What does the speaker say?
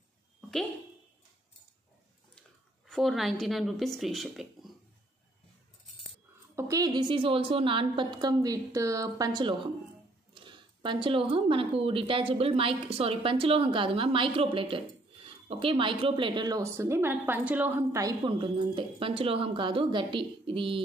Okay, 499 rupees free shipping. Okay, this is also non పత్కం with పంచలోహం. పంచలోహం మనకు detachable పంచలోహం కాదు ma'am, micro plated. Okay, micro ప్లేటెడ్లో వస్తుంది మనకు. పంచలోహం type ఉంటుంది అంతే, పంచలోహం కాదు, గట్టి ఇది.